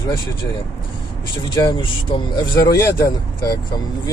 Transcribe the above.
Źle się dzieje. Jeszcze widziałem już tą F01, tak jak tam mówiłem.